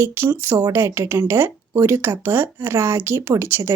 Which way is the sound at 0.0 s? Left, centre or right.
Right.